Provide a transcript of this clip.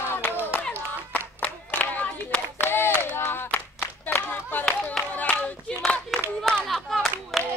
Para de besteira, pede para o horário, te matricular na capoeira.